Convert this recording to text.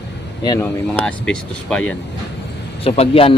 Ayan oh, may mga asbestos pa yan. So pag yan